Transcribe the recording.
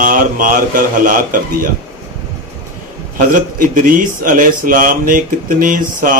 मार मार कर हलाक कर दिया। हज़रत इदरीस अलैहिस्सलाम ने कितने साल